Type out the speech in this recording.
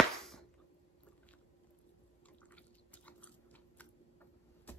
(no speech)